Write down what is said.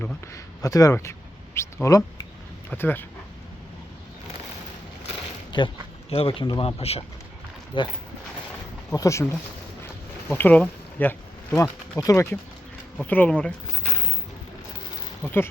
Duman. Pati ver bakayım. Pişt, oğlum. Pati ver. Gel. Gel bakayım Duman Paşa. Gel. Otur şimdi. Otur oğlum. Gel. Duman. Otur bakayım. Otur oğlum oraya. Otur.